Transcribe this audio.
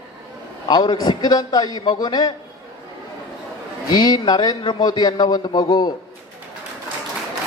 ಅವ್ರಿಗೆ ಸಿಕ್ಕಿದಂತ ಈ ಮಗುನೇ ಈ ನರೇಂದ್ರ ಮೋದಿ ಅನ್ನೋ ಒಂದು ಮಗು.